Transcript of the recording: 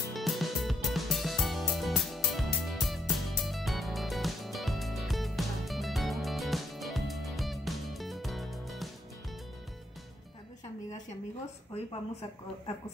Buenas tardes, amigas y amigos. Hoy vamos a